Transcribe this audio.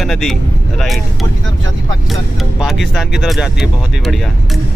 नदी, राइट, ऊपर की तरफ जाती है, पाकिस्तान की तरफ। पाकिस्तान की तरफ जाती है। बहुत ही बढ़िया।